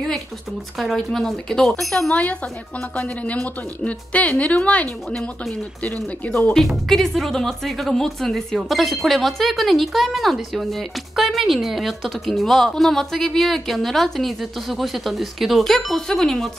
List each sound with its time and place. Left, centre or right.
0.7 s speech: centre
3.3 s speech: left
6.9 s a woman's voice: centre